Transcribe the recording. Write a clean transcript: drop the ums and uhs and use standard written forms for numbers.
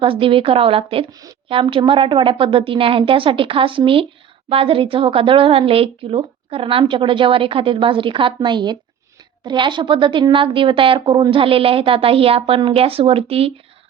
5 दिवे करावं लागते. हे आमचे मराठवाड्या पद्धतीने आहे. त्यासाठी खास मी बाजरीचं हो का दळण आणलं 1 किलो, कारण आमच्याकडे ज्वारी खातेत, बाजरी खात नाही आहेत. तर हे अशा पद्धतीने नागदिवे तयार करून झालेले आहेत. आता ही आपण गॅसवरती.